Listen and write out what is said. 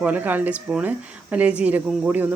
പോലെ 1/4 ടീസ്പൂണ് വലിയ ജീരകം കൂടി ഒന്ന്.